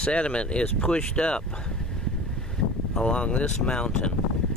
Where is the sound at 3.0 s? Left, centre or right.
Left.